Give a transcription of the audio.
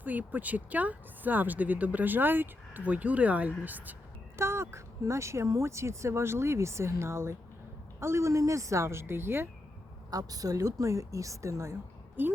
Твої почуття завжди відображають твою реальність. Так, наші емоції – це важливі сигнали, але вони не завжди є абсолютною істиною.